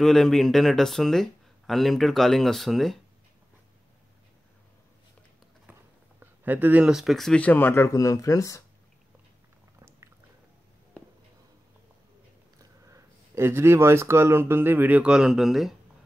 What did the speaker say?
12 MB internet వస్తుంది, unlimited calling వస్తుంది. అయితే దీనిలో స్పెక్స్ విషయం మాట్లాడుకుందాం friends. HD voice call ఉంటుంది, వీడియో కాల్ ఉంటుంది.